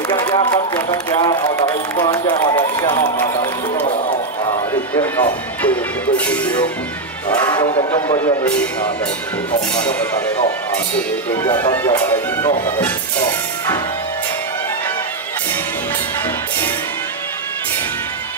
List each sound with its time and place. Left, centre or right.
0.1 s run: centre
5.0 s speech: centre
7.2 s speech: centre
9.8 s speech: centre
11.4 s speech: centre